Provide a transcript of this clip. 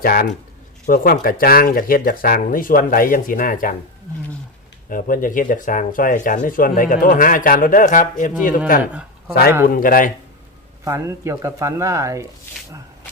จารย์ เพื่อความกระจ่างอยากเฮ็ดอยากสร้างในส่วนใดจังซี่นะอาจารย์ เพิ่นอยากเฮ็ดอยากสร้างช่วยอาจารย์ในส่วนใดก็โทรหาอาจารย์โลดเด้อครับ FC ทุกท่านสายบุญก็ได้ ฝันเกี่ยวกับฝันว่า